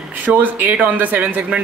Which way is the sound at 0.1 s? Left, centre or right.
Right.